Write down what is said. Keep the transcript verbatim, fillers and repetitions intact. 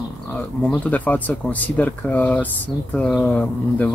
În momentul de față consider că sunt undeva.